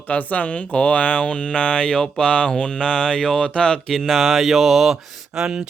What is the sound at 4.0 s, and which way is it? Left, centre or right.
Speech, centre.